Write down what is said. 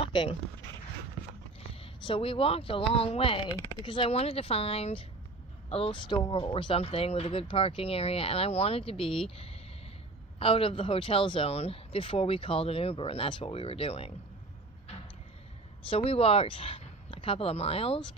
Walking. So we walked a long way because I wanted to find a little store or something with a good parking area, and I wanted to be out of the hotel zone before we called an Uber, and that's what we were doing. So we walked a couple of miles.